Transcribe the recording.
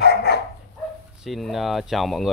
Xin chào mọi người.